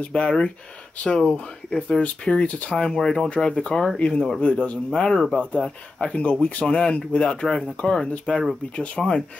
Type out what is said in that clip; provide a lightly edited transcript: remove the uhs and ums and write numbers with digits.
This battery. So if there's periods of time where I don't drive the car, even though it really doesn't matter about that, I can go weeks on end without driving the car and this battery will be just fine.